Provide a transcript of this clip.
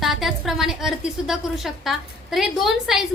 त्याचप्रमाणे आरती सुद्धा करू शकता. तर हे दोन साईज.